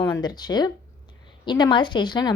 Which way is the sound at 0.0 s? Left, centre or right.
Centre.